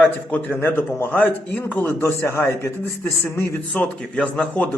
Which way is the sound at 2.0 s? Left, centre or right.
Left.